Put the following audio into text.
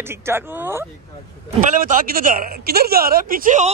ठीक ठाक हो? पहले बता किधर जा रहा है, किधर जा रहा है? पीछे हो।